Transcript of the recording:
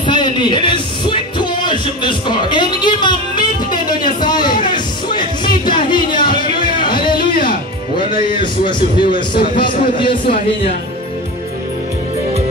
Nyasaye ni. It is sweet to worship this God. En gima mit dendo Nyasaye. God is sweet. Mit ahinya. Hallelujah. Haleluya. Bwana Yesu asifiwe sana. Opak Ruoth Yesu ahinya.